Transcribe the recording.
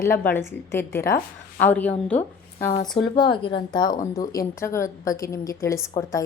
ಬಳಲ್ತಿದ್ದೀರಾ ಅವರಿಗೆ ಒಂದು ಸುಲಭವಾಗಿರೋಂಥ ಒಂದು ಯಂತ್ರಗಳ ಬಗ್ಗೆ ನಿಮಗೆ ತಿಳಿಸ್ಕೊಡ್ತಾ.